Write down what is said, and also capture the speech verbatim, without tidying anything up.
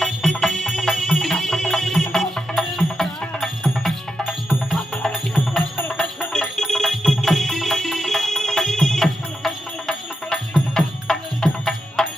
எப்படி?